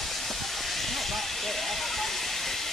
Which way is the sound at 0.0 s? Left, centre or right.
Centre.